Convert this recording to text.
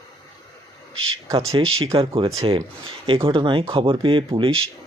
কাছে স্বীকার করেছে। এ ঘটনায় খবর পেয়ে পুলিশ।